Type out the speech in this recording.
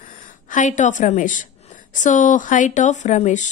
Height of Ramesh. So height of Ramesh.